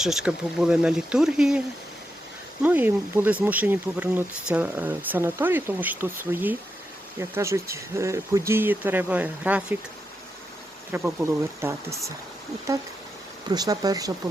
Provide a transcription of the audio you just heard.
Трошечки побули на літургії, ну і були змушені повернутися в санаторій, тому що тут свої, як кажуть, події, треба графік, треба було вертатися. І так пройшла перша половина.